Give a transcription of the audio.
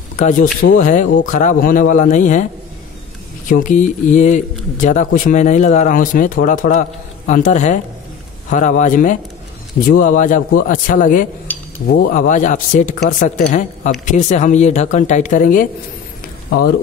का जो शो है वो ख़राब होने वाला नहीं है, क्योंकि ये ज़्यादा कुछ मैं नहीं लगा रहा हूँ, इसमें थोड़ा थोड़ा अंतर है हर आवाज़ में। जो आवाज़ आपको अच्छा लगे वो आवाज़ आप सेट कर सकते हैं। अब फिर से हम ये ढक्कन टाइट करेंगे और।